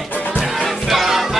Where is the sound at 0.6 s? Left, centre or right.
Centre.